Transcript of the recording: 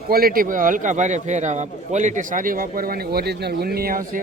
Quality હલકા ભારે ફેર આવે. ક્વોલિટી સારી વાપરવાની, ઓરિજિનલ ઊનની આવશે.